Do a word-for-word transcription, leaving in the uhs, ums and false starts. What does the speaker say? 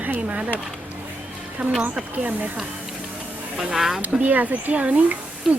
ให้มาแบบ ทำน้องกับแก้มเลยค่ะ ปลาร้า เบียร์สเกียวนี่